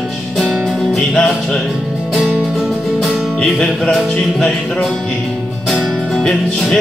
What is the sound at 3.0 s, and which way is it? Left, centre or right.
Music, centre.